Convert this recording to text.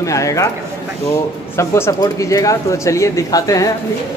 में आएगा, तो सबको सपोर्ट कीजिएगा। तो चलिए दिखाते हैं।